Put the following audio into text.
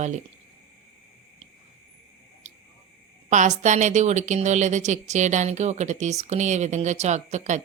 Pasta అనేది ఉడికిందో లేదో చెక్ చేయడానికి ఒకటి తీసుకుని ఈ విధంగా చాక్తో కట్.